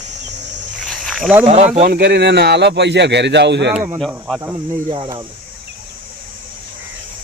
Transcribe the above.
કરો ફોન કરીને ને હાલો પૈસા, ઘરે જવું છે ને. તમને નહીં રહ્યા હાલો.